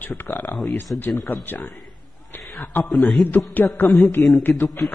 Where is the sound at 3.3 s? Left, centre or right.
Left.